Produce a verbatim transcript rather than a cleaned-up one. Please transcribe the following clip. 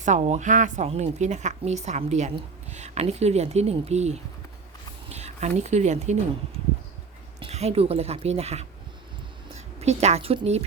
สองห้าสองหนึ่งพี่นะคะ มีสามเหรียญ อันนี้คือเหรียญที่หนึ่งพี่ อันนี้คือเหรียญที่หนึ่ง ให้ดูกันเลยค่ะพี่นะคะ พี่จ๋าชุดนี้